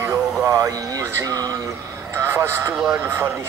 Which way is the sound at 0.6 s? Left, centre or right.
Right.